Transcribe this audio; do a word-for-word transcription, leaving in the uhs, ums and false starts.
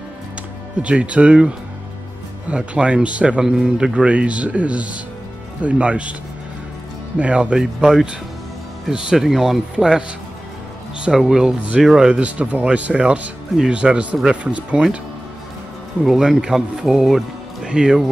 The G two uh, claims seven degrees is the most. Now the boat is sitting on flat, so we'll zero this device out and use that as the reference point. We will then come forward here.